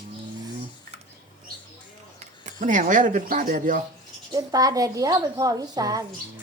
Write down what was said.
มันแห้งไว้แล้วเป็นปลาแดดเดียว เป็นปลาแดดเดียวไปพอวิสาน